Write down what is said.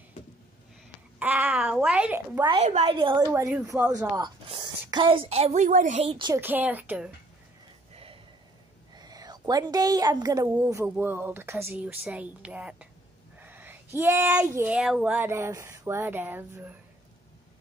Ah, why am I the only one who falls off? Because everyone hates your character. One day I'm gonna rule the world because of you saying that. Yeah, whatever.